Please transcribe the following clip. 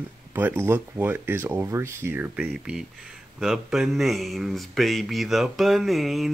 But look what is over here, baby. The bananas, baby, the bananas.